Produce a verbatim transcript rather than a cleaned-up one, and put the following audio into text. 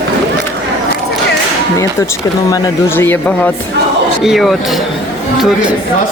Ниточки, ну, в мене дуже є багато. І от тут.